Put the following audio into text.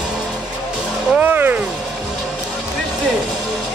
Oi! Christi.